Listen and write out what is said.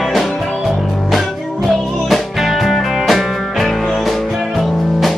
Along the river road, barefoot girl.